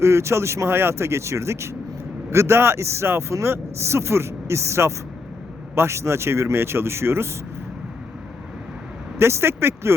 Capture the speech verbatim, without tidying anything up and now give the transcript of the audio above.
Çalışma hayata geçirdik. Gıda israfını sıfır israf başlığına çevirmeye çalışıyoruz. Destek bekliyoruz.